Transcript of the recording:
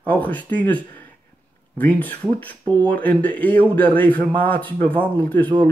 Augustinus, wiens voetspoor in de eeuw der Reformatie bewandeld is door